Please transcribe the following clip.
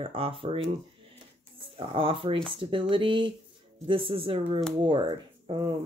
They're offering stability. This is a reward. Oh.